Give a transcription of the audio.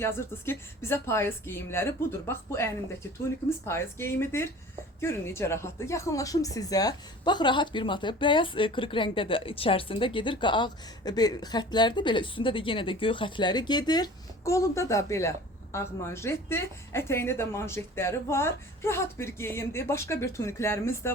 Yazırdınız ki, bizə payız geyimləri budur. Bax, bu əynimdəki tunikimiz payız geyimidir. Görün necə rahatdır. Yaxınlaşım sizə. Bax, rahat bir material. Bəyaz qırıq rəngdə də içərisində gedir. Ağ xətlərdir. Belə üstündə də yenə də göy xətləri gedir. Qolunda da belə ağ manjetdir. Ətəyində də manjetləri var. Rahat bir geyimdir. Başqa bir tuniklərimiz də